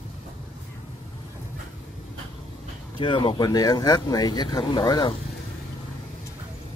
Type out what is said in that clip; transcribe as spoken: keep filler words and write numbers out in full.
Chứ một mình này ăn hết này chắc không nổi đâu.